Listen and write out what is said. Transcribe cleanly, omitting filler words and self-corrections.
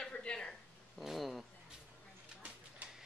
For dinner. Mm.